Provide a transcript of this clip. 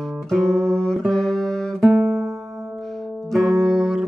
Dormez-vous, dormez.